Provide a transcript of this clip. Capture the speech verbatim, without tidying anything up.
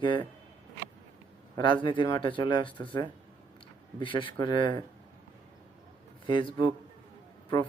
রাজনীতির মাঠে চলে আসতেছে, বিশেষ করে ফেসবুক।